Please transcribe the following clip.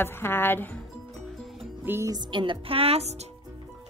I've had these in the past.